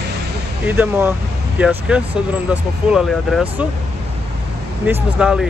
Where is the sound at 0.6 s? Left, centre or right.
Centre.